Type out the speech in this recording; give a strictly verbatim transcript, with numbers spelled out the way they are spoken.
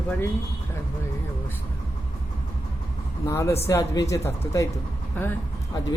পারিনি, তারপরে এই অবস্থা। না হলে সে আজ বেঁচে থাকতো, তাই তো? হ্যাঁ। আজ।